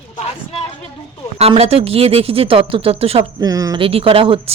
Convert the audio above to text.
আমরা তো গিয়ে দেখি যে তত্ত্ব তত্ত্ব সব রেডি করা হচ্ছে।